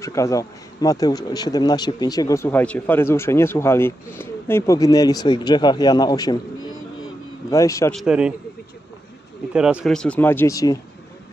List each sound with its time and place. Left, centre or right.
0.0 s speech: centre
7.9 s speech: centre
9.5 s speech: centre